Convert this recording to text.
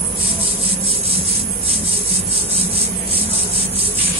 (no speech)